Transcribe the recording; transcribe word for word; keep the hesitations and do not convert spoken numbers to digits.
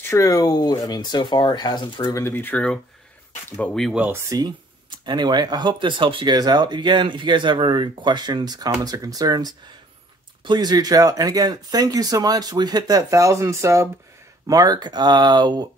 True. I mean, so far it hasn't proven to be true, but we will see. Anyway, I hope this helps you guys out. Again, if you guys have any questions, comments, or concerns, please reach out. And again, thank you so much. We've hit that thousand sub mark. Uh,